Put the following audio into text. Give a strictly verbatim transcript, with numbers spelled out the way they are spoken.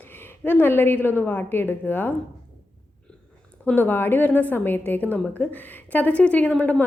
ഇത് നല്ല രീതിയിലൊന്ന് വാട്ടിയെടുക്കുക. ഒന്ന് വാടി വരുന്ന സമയത്തേക്ക് നമുക്ക് ചതച്ച് വെച്ചിരിക്കുന്ന നമ്മളുടെ.